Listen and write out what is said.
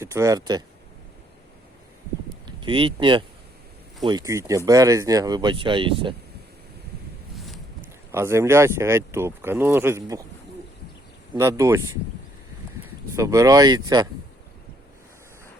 4 квітня. Ой, квітня, березня, вибачаюся. А земля ще геть топка. Ну, воно щось на дощ собирається.